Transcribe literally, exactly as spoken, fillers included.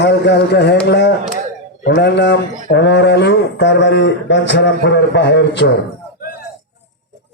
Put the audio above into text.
হালকা হালকা হ্যাংলা, ওনার নাম ওমর আলী, তার বাড়ি বাঞ্ছারামপুরের বাহের চর।